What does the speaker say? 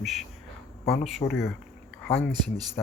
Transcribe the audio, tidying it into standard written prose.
Bana soruyor hangisini ister?